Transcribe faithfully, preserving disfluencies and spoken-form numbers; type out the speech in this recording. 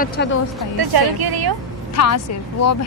अच्छा दोस्त था ये। तो चल क्यों रही हो? था सिर्फ वो अब।